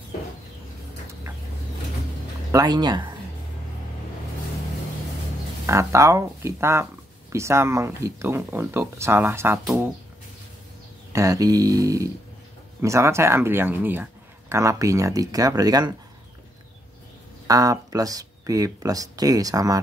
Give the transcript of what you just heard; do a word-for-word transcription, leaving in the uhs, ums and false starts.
lainnya. Atau kita bisa menghitung untuk salah satu dari, misalkan saya ambil yang ini ya, karena B-nya tiga berarti kan A plus B plus C sama